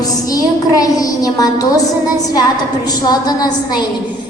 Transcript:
Всій Україні матусине свято прийшло до нас нині.